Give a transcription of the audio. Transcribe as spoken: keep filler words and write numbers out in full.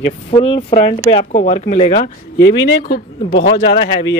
ये full front पे आपको वर्क मिलेगा, ये भी नहीं खूब बहुत ज़्यादा हैवी है।